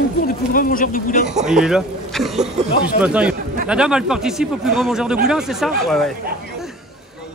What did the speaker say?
Concours du plus grand mangeur de boudin. Il est là. Depuis ce matin. La dame, elle participe au plus grand mangeur de boudin, c'est ça? Ouais.